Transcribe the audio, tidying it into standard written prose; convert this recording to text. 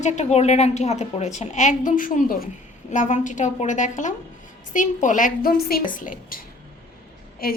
একটা গোল্ডের আংটি হাতে পরেছেন, একদম সুন্দর। লাভ আংটিটাও পরে দেখালাম, সিম্পল, একদম সিম্পল। এই।